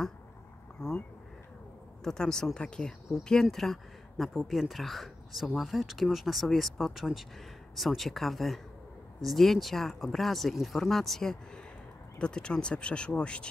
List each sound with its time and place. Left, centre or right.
2.0 s speech: centre